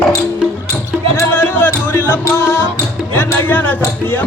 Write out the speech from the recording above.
மருவத்தூரிலம்மா என் ஐயன சத்தியம்.